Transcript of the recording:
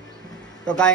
તો કાંઈ.